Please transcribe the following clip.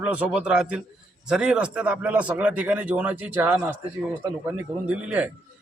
आपल्यासोबत राहतील. जरी रस्त्यात आपल्याला सगळ्या ठिकाणी जेवणाची, चहा नाश्त्याची व्यवस्था लोकांनी करून दिलेली आहे.